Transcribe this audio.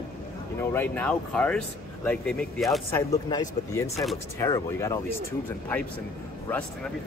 You know, right now, cars, like they make the outside look nice, but the inside looks terrible. You got all these tubes and pipes and rust and everything.